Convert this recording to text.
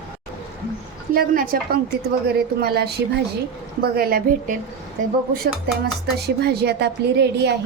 लग्नाच्या पंक्तीत वगैरे तुम्हाला अशी भाजी बघायला भेटेल. तर बघू शकताय, मस्त अशी भाजी आता आपली रेडी आहे.